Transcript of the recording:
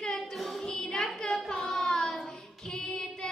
तू ही रखपाल, खेत।